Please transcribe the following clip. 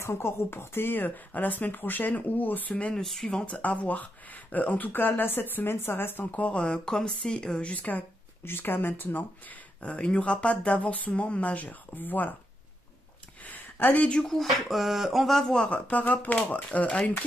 Encore reporté à la semaine prochaine ou aux semaines suivantes, à voir. En tout cas, là, cette semaine, ça reste encore comme c'est jusqu'à maintenant. Il n'y aura pas d'avancement majeur. Voilà. Allez, du coup, on va voir par rapport à une